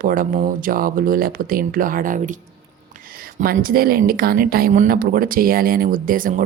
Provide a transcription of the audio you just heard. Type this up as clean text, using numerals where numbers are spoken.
పోవడము, జాబులు లేకపోతే ఇంట్లో హడావిడి మంచిదేలేండి. కానీ టైం ఉన్నప్పుడు కూడా చేయాలి అనే ఉద్దేశం కూడా.